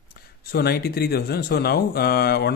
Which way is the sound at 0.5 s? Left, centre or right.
Left.